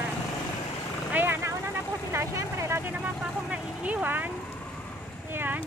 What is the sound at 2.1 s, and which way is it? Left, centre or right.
Vehicle, right.